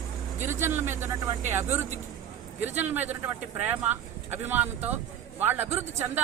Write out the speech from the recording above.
గిరిజనుల మీద ఉన్నటువంటి అభివృద్ధి, గిరిజనుల మీద ఉన్నటువంటి ప్రేమ అభిమానంతో వాళ్ళు అభివృద్ధి చెందాలి.